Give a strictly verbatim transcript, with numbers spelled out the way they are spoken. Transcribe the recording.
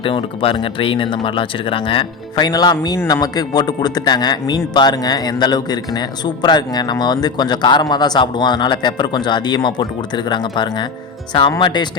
இருக்குது பாருங்கள். ட்ரெயின் இந்த மாதிரிலாம் வச்சுருக்கிறாங்க. ஃபைனலாக மீன் நமக்கு போட்டு கொடுத்துட்டாங்க. மீன் பாருங்கள் எந்த அளவுக்கு இருக்குன்னு, சூப்பராக இருக்குங்க. நம்ம வந்து கொஞ்சம் காரமாக தான் சாப்பிடுவோம், அதனால் பெப்பர் கொஞ்சம் அதிகமாக போட்டு கொடுத்துருக்குறாங்க பாருங்கள். செம்ம டேஸ்ட்.